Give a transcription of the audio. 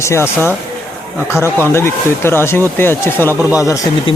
असा खराब कांदा विकतोय. तर असे होते आजचे सोलापूर बाजार समिती.